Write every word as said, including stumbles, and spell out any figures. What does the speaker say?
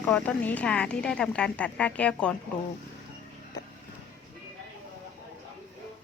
กอต้นนี้ค่ะที่ได้ทำการตัดรากแก้วก่อนปลูก